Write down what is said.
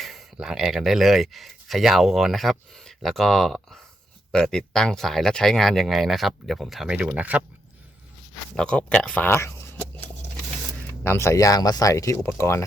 ล้างแอร์กันได้เลยเขย่าก่อนนะครับ แล้วก็ เปิดติดตั้งสายและใช้งานยังไงนะครับ เดี๋ยวผมทำให้ดูนะครับ เราก็แกะฝา นำสายยางมาใส่ที่อุปกรณ์